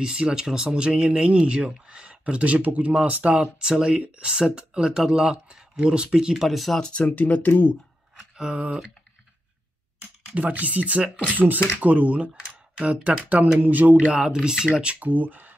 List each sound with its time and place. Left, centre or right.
0.0 s speech: centre
3.5 s speech: centre
7.1 s speech: left
8.4 s speech: right
10.3 s speech: right; by 14.7 s centre
15.0 s speech: right